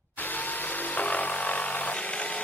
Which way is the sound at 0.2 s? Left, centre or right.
Left.